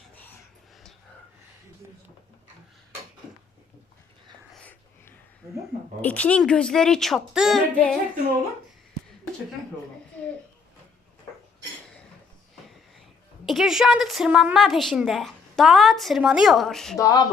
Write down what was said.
Ekin'in gözleri çattı ve Çektin oğlum. Çekin ki oğlum. Ekin şu anda tırmanma peşinde. Dağa tırmanıyor. Dağ mı?